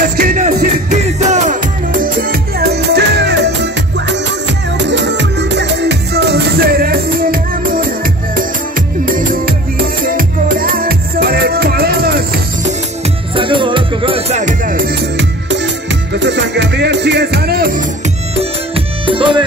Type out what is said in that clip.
Esquina Cirquita. Cuando se oculta el sol, serás mi enamorada, me lo dice el corazón. Para el Palomas. Saludos, loco, ¿cómo estás? ¿Qué tal? Nuestro San Gabriel sigue sanos. ¿Dónde?